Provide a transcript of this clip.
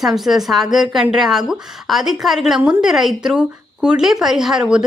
ಸಂಸದ ಸಾಗರ್ ಖಂಡ್ರೆ ಹಾಗೂ ಅಧಿಕಾರಿಗಳ ಮುಂದೆ ರೈತರು ಕೂಡಲೇ ಪರಿಹಾರ.